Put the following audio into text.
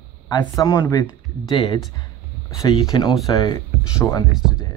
As someone with did, so you can also shorten this to did.